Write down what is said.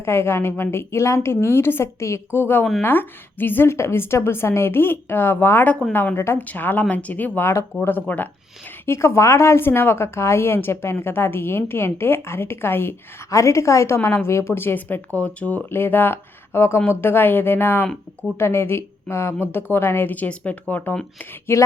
కానివ్వండి, ఇలాంటి నీరు శక్తి ఎక్కువగా ఉన్న వెజిటబుల్స్ అనేది వాడకుండా ఉండటం చాలా మంచిది, వాడకూడదు కూడా. ఇక వాడాల్సిన ఒక కాయ అని చెప్పాను కదా, అది ఏంటి అంటే అరటికాయ. అరటికాయతో మనం వేపుడు చేసి పెట్టుకోవచ్చు, లేదా ఒక ముద్దగా ఏదైనా కూట అనేది ముద్ద కూర అనేది చేసి పెట్టుకోవటం ఇలా.